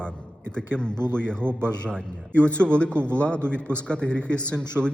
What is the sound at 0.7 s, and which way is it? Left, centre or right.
A man's voice, centre.